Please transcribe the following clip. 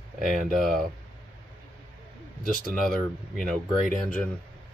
And just another, you know, great engine.